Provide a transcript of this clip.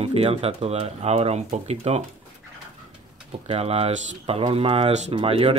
Confianza toda ahora un poquito, porque a las palomas mayores.